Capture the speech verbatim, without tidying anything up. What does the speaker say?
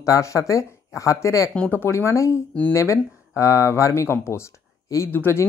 তার সাথে হাতের এক মুঠো পরিমাণেই নেবেন ভার্মি কম্পোস্ট। এই দুটো জিনিস।